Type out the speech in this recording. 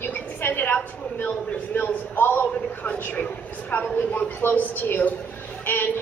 You can send it out to a mill. There's mills all over the country. There's probably one close to you. And